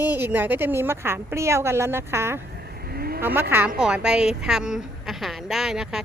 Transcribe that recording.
นี่อีกหน่อยก็จะมีมะขามเปรี้ยวกันแล้วนะคะ เอามะขามอ่อนไปทำอาหารได้นะคะ